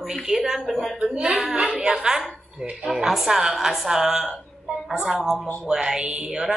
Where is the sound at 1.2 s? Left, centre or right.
Centre.